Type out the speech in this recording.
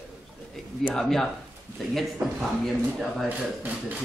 Wir haben ja jetzt ein paar mehr Mitarbeiter, es konzentriert.